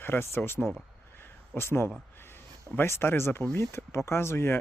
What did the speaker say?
Хрест — це основа. Основа. Весь старий заповіт показує.